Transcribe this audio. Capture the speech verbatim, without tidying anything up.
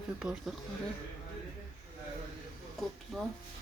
Ve bardakları kuplu.